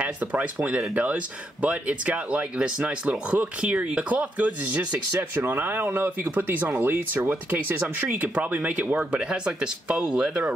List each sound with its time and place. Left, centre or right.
0.0 s speech: centre